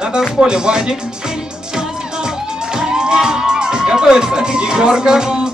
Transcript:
На танцполе Вадик. Готовится Егорка.